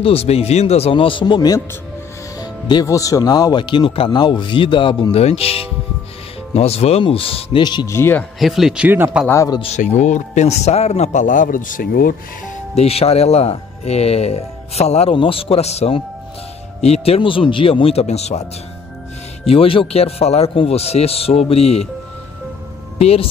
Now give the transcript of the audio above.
Bem-vindas ao nosso momento devocional aqui no canal Vida Abundante. Nós vamos, neste dia, refletir na palavra do Senhor, pensar na palavra do Senhor, deixar ela falar ao nosso coração e termos um dia muito abençoado. E hoje eu quero falar com você sobre